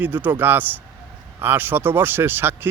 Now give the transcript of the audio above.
দুটো গাছ আর শতবর্ষের সাক্ষী।